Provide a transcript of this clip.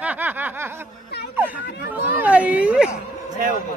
भाई।